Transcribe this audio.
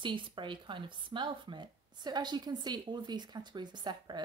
Sea spray kind of smell from it. So as you can see, all of these categories are separate.